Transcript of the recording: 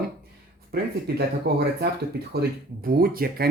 В принципі, для такого рецепту підходить будь-яке.